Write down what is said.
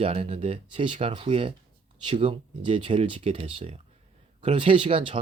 안 했는데 3시간 후에 지금 이제 죄를 짓게 됐어요. 그럼 3시간 전.